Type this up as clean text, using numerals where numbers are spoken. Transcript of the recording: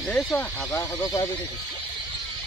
এই চৰাই হাজাৰ হাজাৰ চৰাই পৰি থাকে।